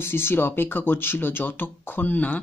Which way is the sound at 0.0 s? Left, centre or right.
Left.